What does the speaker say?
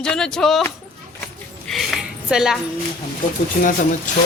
ना छो. चला. हमको कुछ ना समझ छो.